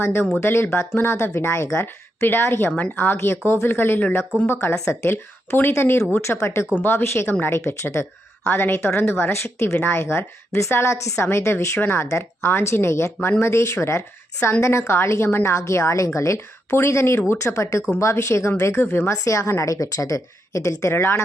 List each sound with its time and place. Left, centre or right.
0.0 s speech: left
10.9 s speech: left
15.5 s a woman's voice: left